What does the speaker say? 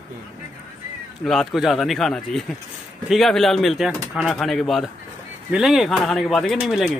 रात को ज़्यादा नहीं खाना चाहिए। ठीक है, फिलहाल मिलते हैं खाना खाने के बाद। मिलेंगे खाना खाने के बाद कि नहीं मिलेंगे?